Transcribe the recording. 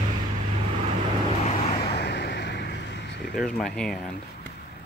See, there's my hand.